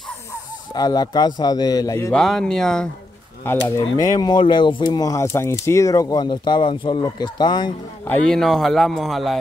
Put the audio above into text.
A la casa de la Ivania, a la de Memo, luego fuimos a San Isidro cuando estaban solo los que están. Allí nos jalamos a la